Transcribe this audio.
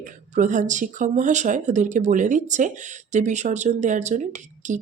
প্রধান শিক্ষক মহাশয় ওদেরকে বলে দিচ্ছে যে বিসর্জন দেওয়ার জন্য ঠিক কী।